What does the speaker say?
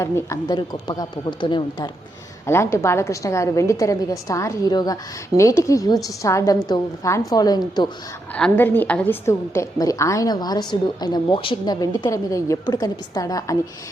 గారిని అందరూ గొప్పగా పొగుడుతూనే ఉంటారు. అలాంటి బాలకృష్ణ గారు వెండితెర మీద స్టార్ హీరోగా నేటికి హ్యూజ్ స్టార్డమ్తో, ఫ్యాన్ ఫాలోయింగ్తో అందరినీ అలరిస్తూ ఉంటే, మరి ఆయన వారసుడు అయిన మోక్షజ్ఞ వెండితెర మీద ఎప్పుడు కనిపిస్తాడా అని